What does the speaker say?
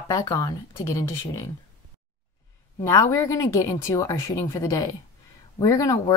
Back on to get into shooting. Now we're going to get into our shooting for the day. We're going to work.